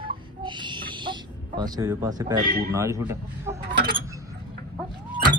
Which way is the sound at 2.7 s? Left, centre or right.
Centre.